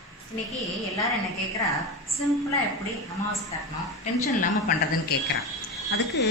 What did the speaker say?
இன்னைக்கு எல்லாரும் என்ன கேட்குறா, சிம்பிளாக எப்படி அமாவாசை தரணும், டென்ஷன் இல்லாமல் பண்ணுறதுன்னு கேட்குறா. அதுக்கு.